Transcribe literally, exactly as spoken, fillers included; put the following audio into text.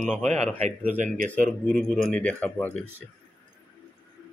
হয় আৰু হাইড্ৰজেন গেছৰ বুৰবুৰণি দেখা পোৱা গৈছে।